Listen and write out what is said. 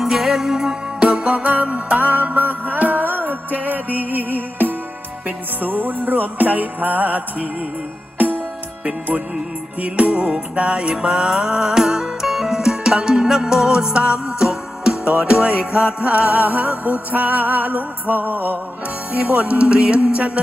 เย็นเมืองก็งามตามมหาเจดีย์ เป็นศูนย์รวมใจภาคี เป็นบุญที่ลูกได้มา ตั้งนะโมสามจบ ต่อด้วยคาถาบูชาหลวงพ่อ นิมนต์เรียนชนะ